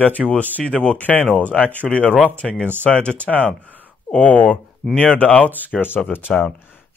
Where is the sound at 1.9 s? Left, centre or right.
Left.